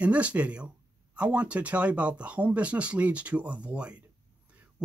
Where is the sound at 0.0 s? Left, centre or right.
Centre.